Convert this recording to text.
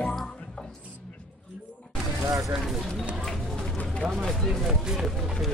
Да, конечно. Самая сильная.